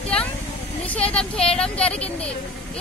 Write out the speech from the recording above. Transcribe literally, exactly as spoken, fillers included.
నిషేధం చేయడం జరిగింది.